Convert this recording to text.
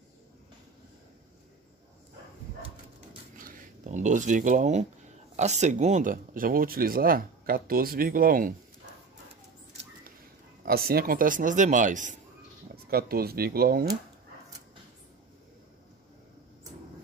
Então 12,1. A segunda, já vou utilizar 14,1. Assim acontece nas demais. 14,1.